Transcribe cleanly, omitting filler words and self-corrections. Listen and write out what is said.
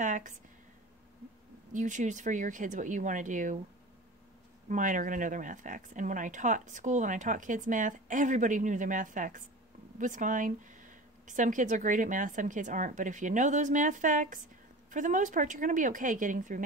Facts. You choose for your kids what you want to do. Mine are going to know their math facts. And when I taught school and I taught kids math, everybody knew their math facts. It was fine. Some kids are great at math, some kids aren't. But if you know those math facts, for the most part, you're going to be okay getting through math.